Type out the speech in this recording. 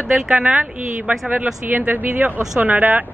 Del canal y vais a ver los siguientes vídeos, os sonará.